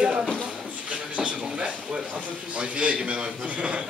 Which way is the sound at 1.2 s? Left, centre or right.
Right.